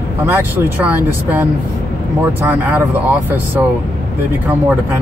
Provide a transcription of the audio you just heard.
I'm actually trying to spend more time out of the office so they become more dependable.